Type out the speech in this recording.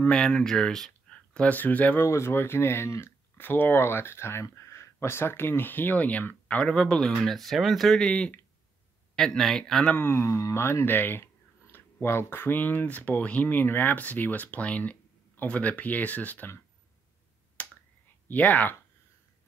Managers, plus whoever was working in floral at the time, was sucking helium out of a balloon at 7:30 at night on a Monday while Queen's Bohemian Rhapsody was playing over the PA system. Yeah.